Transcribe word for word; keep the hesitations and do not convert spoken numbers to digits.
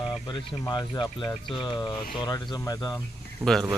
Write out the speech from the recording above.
बरेचसे माळशे आपल्या ह्याचं चोराडीचं मैदान. बरं बरं.